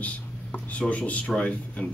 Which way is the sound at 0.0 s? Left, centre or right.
Left.